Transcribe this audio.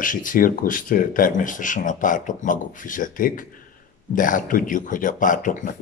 Cirkuszt természetesen a pártok maguk fizetik, de hát tudjuk, hogy a pártoknak